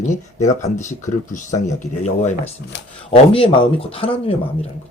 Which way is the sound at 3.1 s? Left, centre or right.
Centre.